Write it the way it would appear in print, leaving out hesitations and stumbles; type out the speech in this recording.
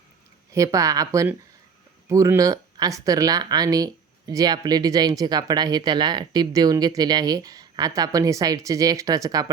हे पहा, आपण पूर्ण अस्तरला आणि जे आपले डिझाईनचे कापड आहे त्याला टीप देऊन घेतलेले आहे. आता आपण हे साईडचे जे एक्स्ट्राचं कापड.